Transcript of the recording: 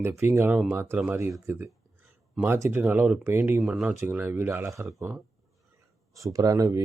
இந்த பீங்கானை நம்ம மாற்றுற மாதிரி இருக்குது. மாற்றிட்டு நல்லா ஒரு பெயிண்டிங் பண்ணால் வச்சுக்கோங்களேன், வீடு அழகாக இருக்கும். சூப்பரான.